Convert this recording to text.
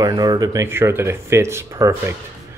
In order to make sure that it fits perfect.